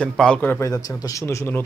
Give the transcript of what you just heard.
পাল করে পেয়ে যাচ্ছেন। তো সুন্দর সুন্দর।